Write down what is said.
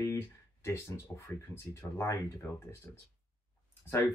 Speed, distance or frequency to allow you to build distance. So